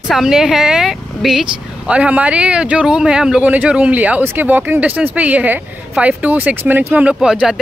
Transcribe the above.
सामने है बीच और हमारे जो रूम है, हम लोगों ने जो रूम लिया उसके वॉकिंग डिस्टेंस पे ये है, 5 to 6 minutes में हम लोग पहुंच जाते।